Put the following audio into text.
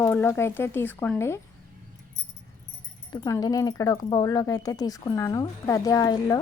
బౌల్లోకి అయితే తీసుకోండి. ఇదిగోండి, నేను ఇక్కడ ఒక బౌల్లోకి అయితే తీసుకున్నాను. ఇప్పుడు అదే ఆయిల్లో.